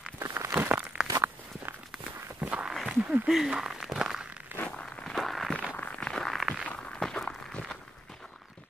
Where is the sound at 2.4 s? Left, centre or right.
Right.